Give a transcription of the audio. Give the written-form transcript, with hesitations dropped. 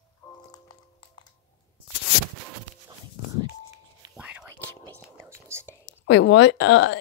Oh my god. Why do I keep making those mistakes? Wait, what?